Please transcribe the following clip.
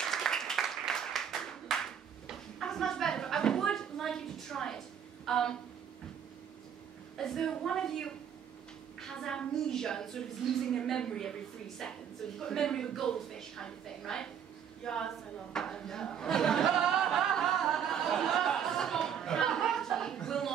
That was much better, but I would like you to try it. As though one of you has amnesia and sort of is losing their memory every 3 seconds. So you've got a memory of a goldfish kind of thing, right? Yes, I love that. Yeah. Stop pandering to me, will not.